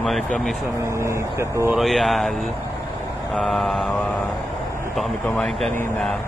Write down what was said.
Bumalik kami sa may Chateau Royal. Dito kami kumain kanina.